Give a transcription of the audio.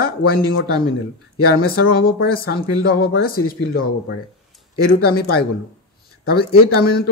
ৱাইণ্ডিঙৰ terminal. ই আৰ্মেচাৰো হ'ব পাৰে, chant ফিল্ডো হ'ব পাৰে, চিৰিজ ফিল্ডো হ'ব পাৰে। এই দুটা আমি পাই গ'লোঁ। তাৰপিছত এই টাৰ্মিনেলটো।